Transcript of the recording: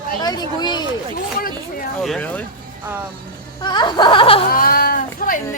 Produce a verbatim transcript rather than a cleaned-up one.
빨리 고기. 좋은 걸로 주세요. Oh, really? 아, 살아있네.